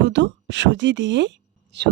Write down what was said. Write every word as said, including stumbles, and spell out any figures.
শুধু সুজি দিয়ে।